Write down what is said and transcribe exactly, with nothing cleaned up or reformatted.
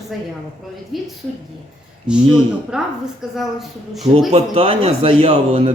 Заява про відвід судді. Ні. Щодо прав, ви сказали суду, що ви Клопотання заявлене.